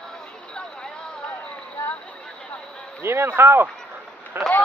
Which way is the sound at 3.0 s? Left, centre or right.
Right.